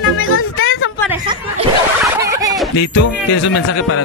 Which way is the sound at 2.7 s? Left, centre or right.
Left.